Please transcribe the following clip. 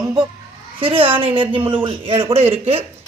ரொம்ப சிறு ஆணை நெருஞ்சி முள் கூட இருக்குது.